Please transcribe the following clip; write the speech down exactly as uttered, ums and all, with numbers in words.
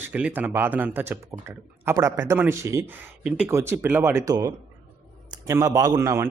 వెళ్ళి తన బాధనంతా చెప్పుకుంటాడు. అప్పుడు ఆ పెద్ద మనిషి ఇంటికి వచ్చి పిల్లవాడితో, ఏమ్మా బాగున్నావంటే.